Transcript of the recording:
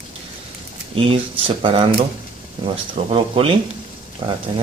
Ir separando nuestro brócoli para tener.